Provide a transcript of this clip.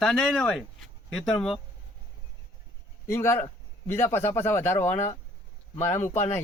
નહીં ને ભાઈ ખેતરમાં. એમ કર, બીજા પસા પસા વધારે હોવાના મારા ઉપર ના.